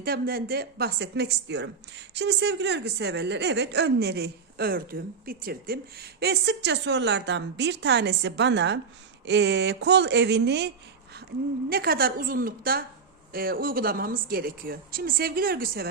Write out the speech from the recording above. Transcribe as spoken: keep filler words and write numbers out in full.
Ben de bahsetmek istiyorum. Şimdi sevgili örgü severler, evet önleri ördüm, bitirdim ve sıkça sorulardan bir tanesi bana e, kol evini ne kadar uzunlukta e, uygulamamız gerekiyor. Şimdi sevgili örgü severler,